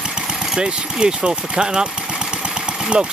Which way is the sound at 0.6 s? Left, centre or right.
Right.